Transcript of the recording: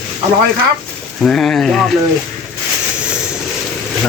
อร่อยครับ ยอดเลย.